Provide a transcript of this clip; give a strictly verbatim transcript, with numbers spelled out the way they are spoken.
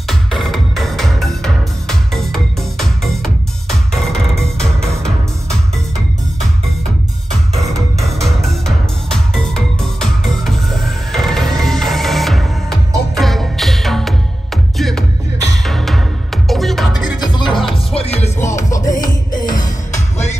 Okay. Yeah. Are we about to get it just a little hot and sweaty in this motherfucker? Baby. Ladies.